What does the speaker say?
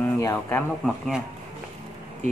Vào cá mút mực nha.